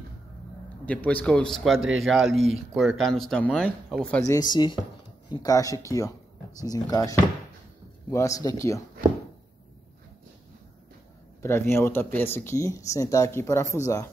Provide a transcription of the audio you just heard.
Depois que eu esquadrejar ali, cortar nos tamanhos, eu vou fazer esse encaixe aqui, ó. Esses encaixes. Igual esse daqui, ó. Pra vir a outra peça aqui, sentar aqui e parafusar.